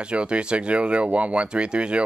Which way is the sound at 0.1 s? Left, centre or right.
Right.